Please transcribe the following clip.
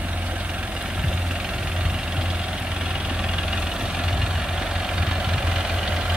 (no speech)